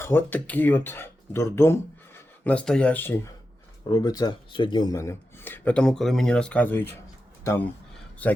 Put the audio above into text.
От такий от дурдом настоящий робиться сьогодні у мене. Тому, коли мені розказують там.